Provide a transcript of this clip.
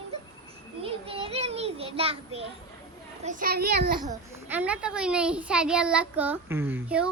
নিজেরে নিজে ডাক দে। কই সারি আল্লাহ। আমরা তো কই নাই সারি আল্লাহ কো। কেউ।